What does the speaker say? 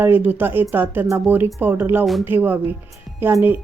धुता येतात त्यांना बोरिक पावडर लावून ठेवावी. याने.